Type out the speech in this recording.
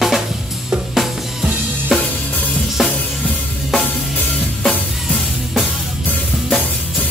(no speech)